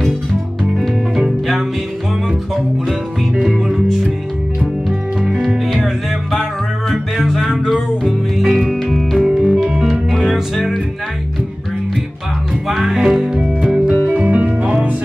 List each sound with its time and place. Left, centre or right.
0.7 s music: centre
4.8 s music: centre
6.9 s music: centre
12.6 s music: centre; by 14.9 s right